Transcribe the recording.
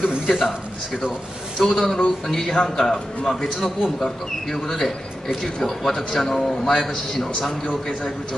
見てたんですけど、ちょうど2時半から、別の公務があるということで、急遽私前橋市の産業経済部長。